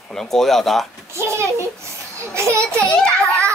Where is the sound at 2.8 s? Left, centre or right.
Centre.